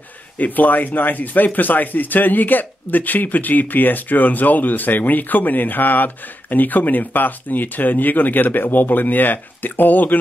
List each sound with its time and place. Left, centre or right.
0.4 s speech: left